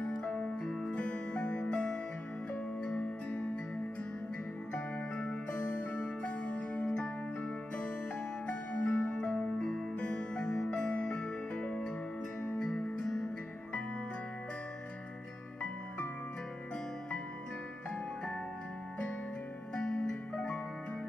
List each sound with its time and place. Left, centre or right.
0.0 s music: left
0.7 s music: centre
0.9 s music: left
4.7 s music: left
8.5 s music: left
19.7 s music: centre